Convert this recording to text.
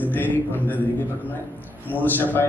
കൊണ്ട് തിരിക്കപ്പെടുന്ന 3 ഷെഫായി.